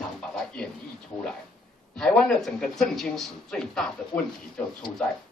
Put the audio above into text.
把它演绎出来。台湾的整个政经史最大的问题就出在。